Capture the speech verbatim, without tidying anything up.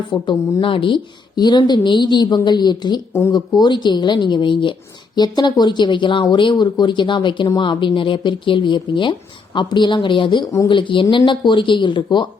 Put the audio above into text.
Photo முன்னாடி இரண்டு நெய் தீபங்கள் ஏற்றி உங்கள் கோரிக்கைகளை நீங்கள் வைங்க. எத்தனை கோரிக்கை வைக்கலாம், ஒரே ஒரு கோரிக்கை தான் வைக்கணுமா அப்படின்னு நிறைய பேர் கேள்வி கேட்பீங்க. அப்படியெல்லாம் கிடையாது. உங்களுக்கு என்னென்ன கோரிக்கைகள் இருக்கோ.